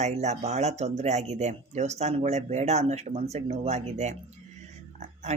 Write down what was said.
ಇಲ್ಲ, ಭಾಳ ತೊಂದರೆ ಆಗಿದೆ. ದೇವಸ್ಥಾನಗಳೇ ಬೇಡ ಅನ್ನೋಷ್ಟು ಮನ್ಸಿಗೆ ನೋವಾಗಿದೆ.